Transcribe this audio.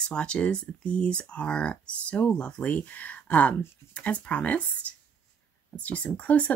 Swatches. These are so lovely. As promised, let's do some close-up.